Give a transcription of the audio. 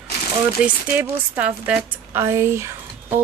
Or this table stuff that I